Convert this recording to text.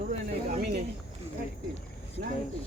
আমি নেই।